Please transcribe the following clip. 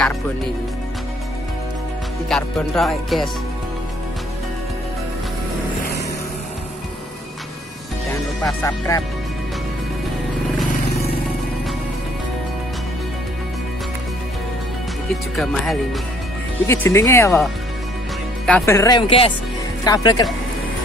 Karbon ini. Ini karbon tok, guys. Jangan lupa subscribe. Ini juga mahal ini. Ini jenenge apa? Kabel rem, guys. Kabel.